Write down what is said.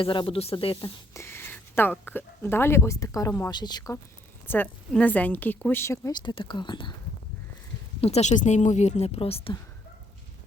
Я зараз буду садити. Так, далі ось така ромашечка. Це низенький кущик, бачите, така вона. Ну, це щось неймовірне просто.